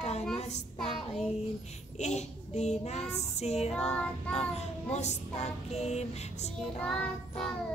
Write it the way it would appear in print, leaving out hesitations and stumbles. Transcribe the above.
Nasta'in. Ihdinas siratal mustaqim. Siratal.